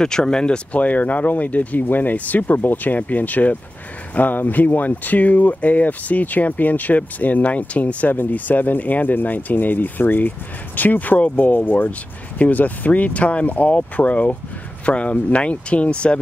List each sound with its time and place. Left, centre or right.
0.0 s speech: centre
0.7 s speech: left